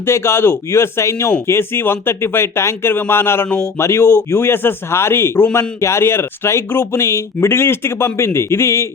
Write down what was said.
అంతేకాదు, యుఎస్ సైన్యం KC-135 tanker విమానాలను మరియు USS Harry Truman carrier strike group ని మిడిల్ ఈస్ట్ కి పంపింది. ఇది